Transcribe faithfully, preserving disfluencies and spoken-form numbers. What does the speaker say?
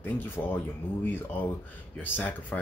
Thank you for all your movies, all your sacrifices.